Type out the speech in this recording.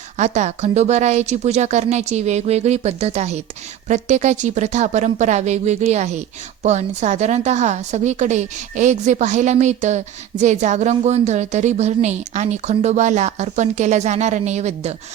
आता खंडोबारायाची पूजा करण्याची वेगवेगळी पद्धत आहेत. प्रत्येकाची प्रथा परंपरा वेगवेगळी आहे. पण साधारणतः सगळीकडे एक जे पाहायला मिळतं, जे जागरण गोंधळ, तरी भरणे आणि खंडोबाला अर्पण केला जाणारा नैवेद्य.